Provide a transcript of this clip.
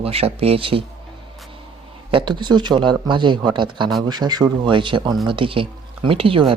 ভালোবাসা পেয়েছি। এত কিছু চলার মাঝেই হঠাৎ কানাঘুষা শুরু হয়েছে অন্যদিকে। মিঠিঝোড়া।